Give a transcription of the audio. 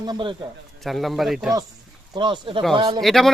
Number এটা। 4 number এটা। Cross, cross এটা। ক্রস। এটা মনে।